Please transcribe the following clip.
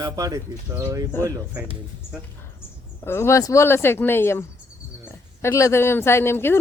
ના પાડી હતી તો એ બોલો ફાઇનલ. બસ બોલે છે કે નહીં એમ. એટલે તમે એમ સાઈને એમ કીધું.